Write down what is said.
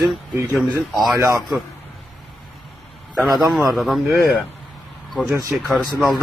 Ülkemizin ahlakı. Bir tane adam vardı, adam diyor ya. Kocası şey, karısını aldı.